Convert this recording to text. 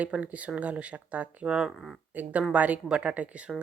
पण किसून घालू शकता किंवा एकदम बारीक बटाटे किसून.